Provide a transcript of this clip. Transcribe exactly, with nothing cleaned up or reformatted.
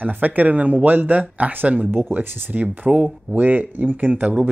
أنا فاكر ان الموبايل ده أحسن من ال Poco إكس ثلاثة Pro، ويمكن تجربه.